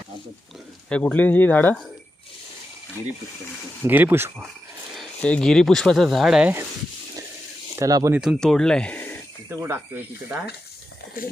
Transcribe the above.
हे कुठली ही झाडं? गिरीपुष्प. गिरीपुष्प. हे गिरीपुष्पाचं झाड आहे, त्याला आपण इथून तोडलं आहे. तिथं कुठं टाकतोय? तिथं टाक.